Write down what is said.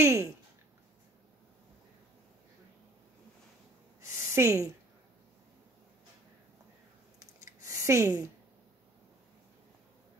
C. C. C.